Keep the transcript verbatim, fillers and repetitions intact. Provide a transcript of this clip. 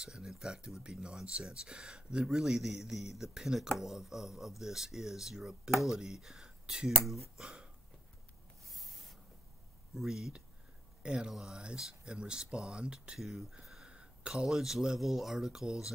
And in fact, it would be nonsense. The, really, the, the, the pinnacle of, of, of this is your ability to read, analyze, and respond to college level articles.